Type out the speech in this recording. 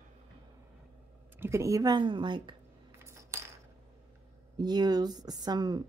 You can even like use some